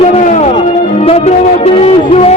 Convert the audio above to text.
Chhatrapati.